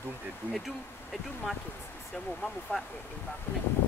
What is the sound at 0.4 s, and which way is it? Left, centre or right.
Bee, left.